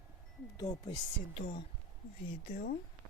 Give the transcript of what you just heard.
Дописі до відео.